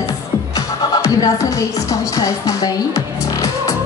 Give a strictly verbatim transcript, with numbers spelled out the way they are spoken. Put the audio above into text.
E braceletes com strass também.